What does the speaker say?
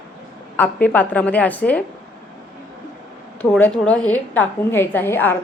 आप्पे पात्रामध्ये असे थोडं थोडं हे टाकून घ्यायचं आहे.